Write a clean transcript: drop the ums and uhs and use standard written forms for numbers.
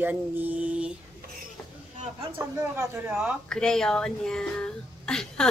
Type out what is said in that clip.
언니. 자, 반찬 넣어가 드려. 그래요, 언니야.